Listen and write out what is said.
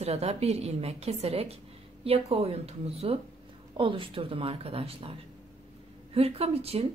Sırada bir ilmek keserek yaka oyuntumuzu oluşturdum arkadaşlar. Hırkam için